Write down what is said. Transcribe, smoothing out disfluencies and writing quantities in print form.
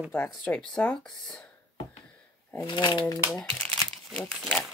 Black striped socks. And then what's next?